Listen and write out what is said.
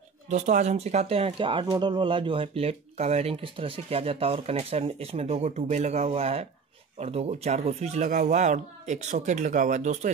दोस्तों आज हम सिखाते हैं कि 8 मॉडल वाला जो है प्लेट का वायरिंग किस तरह से किया जाता है और कनेक्शन। इसमें 2 गो ट्यूबें लगा हुआ है और 4 गो स्विच लगा हुआ है और एक सॉकेट लगा हुआ है। दोस्तों।